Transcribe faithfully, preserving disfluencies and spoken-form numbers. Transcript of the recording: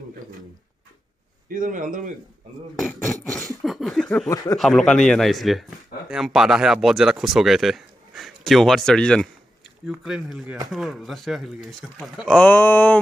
इधर में अंदर में अंदर में। हम लोग का नहीं है ना, इसलिए। हम पाड़ा है, आप बहुत ज़्यादा खुश हो गए थे, क्यों? What's the reason? Ukraine हिल गया और रशिया हिल गया इसका पता। Oh.